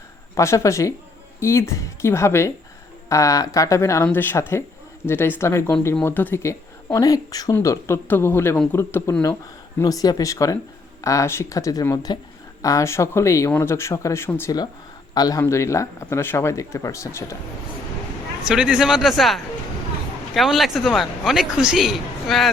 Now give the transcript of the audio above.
পাশাপাশি ঈদ কিভাবে কাটাবেন আনন্দের সাথে, যেটা ইসলামের গণ্ডির মধ্য থেকে অনেক সুন্দর তথ্যবহুল এবং গুরুত্বপূর্ণ নসিহা পেশ করেন শিক্ষার্থীদের মধ্যে। সকলেই মনোযোগ সহকারে শুনছিল। আলহামদুলিল্লাহ, আপনারা সবাই দেখতে পারছেন সেটা। ছুটি দিছে মাদ্রাসা, কেমন লাগছে তোমার? অনেক খুশি।